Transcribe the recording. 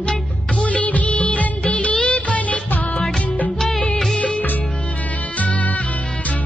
புலி வீரன் திலீபனை பாடுங்கள்.